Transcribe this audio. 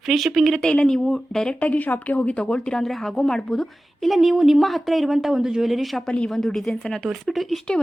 Free shipping ಇರುತ್ತೆ. ಇಲ್ಲ ನೀವು ಡೈರೆಕ್ಟಾಗಿ ಶಾಪ್ಗೆ ಹೋಗಿ ತೊಗೊಳ್ತೀರಾ ಅಂದರೆ ಹಾಗೂ ಮಾಡ್ಬೋದು. ಇಲ್ಲ ನೀವು ನಿಮ್ಮ ಹತ್ರ ಇರುವಂಥ ಒಂದು ಜ್ಯುವೆಲರಿ ಶಾಪಲ್ಲಿ ಈ ಒಂದು ಡಿಸೈನ್ಸನ್ನು ತೋರಿಸ್ಬಿಟ್ಟು ಇಷ್ಟೇ.